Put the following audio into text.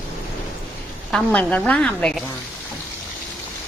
ทำเหมือนกับลาบเลยค่ะ